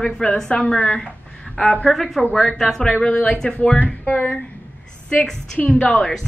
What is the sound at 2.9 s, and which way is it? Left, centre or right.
Speech, left.